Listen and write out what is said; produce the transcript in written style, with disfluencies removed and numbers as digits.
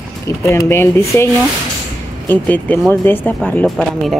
Aquí pueden ver el diseño. Intentemos destaparlo para mirar.